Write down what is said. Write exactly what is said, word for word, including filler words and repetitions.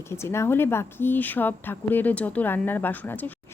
রেখেছি, না হলে বাকি সব ঠাকুরের যত রান্নার বাসন আছে।